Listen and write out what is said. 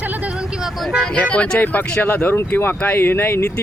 धरून किंवा कोणत्या हे कोणत्याही पक्षाला धरून किंवा काय हे नाही, नीती.